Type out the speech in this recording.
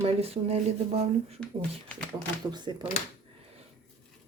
Хмелі сунелі добавлю, щоб, ой, щось багато всипала.